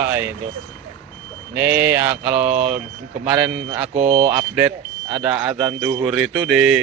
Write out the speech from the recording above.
Itu. Ini ya kalau kemarin aku update ada azan duhur itu di